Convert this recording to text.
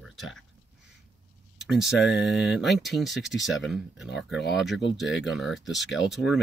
Were attacked. In 1967, an archaeological dig unearthed the skeletal remains.